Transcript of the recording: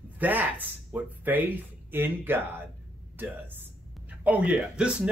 That's what faith in God does. Oh yeah, this